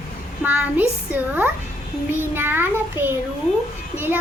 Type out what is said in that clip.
మా మిస్ మీ నాన్న పేరు.